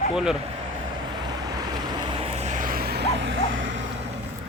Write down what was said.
Колір.